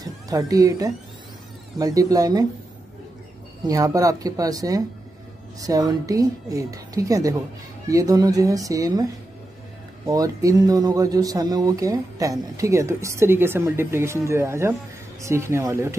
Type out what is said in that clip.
38 है, मल्टीप्लाई में यहाँ पर आपके पास है 78, ठीक है। देखो ये दोनों जो है सेम है और इन दोनों का जो सम है वो क्या है, 10 है, ठीक है। तो इस तरीके से मल्टीप्लिकेशन जो है आज आप सीखने वाले हो।